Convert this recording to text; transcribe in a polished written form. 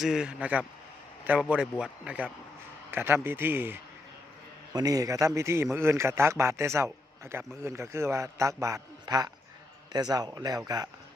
ซื่อๆนะครับ แต่ว่าบ่ได้บวชนะครับ ก็ทำพิธี มื้อนี้ก็ทำพิธีมื้ออื่นก็ตักบาตรแต่เช้านะครับมื้ออื่นก็คือว่าตักบาตรพระ แต่เช้าแล้วก็